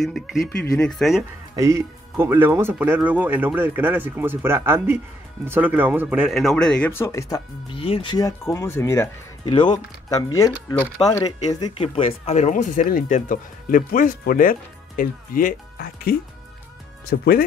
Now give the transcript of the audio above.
Creepy, bien extraña. Ahí le vamos a poner luego el nombre del canal, así como si fuera Andy, solo que le vamos a poner el nombre de Gepso. Está bien chida cómo se mira. Y luego también lo padre es de que, pues, a ver, vamos a hacer el intento. Le puedes poner el pie aquí. ¿Se puede?